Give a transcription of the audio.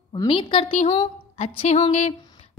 उम्मीद करती हूँ अच्छे होंगे।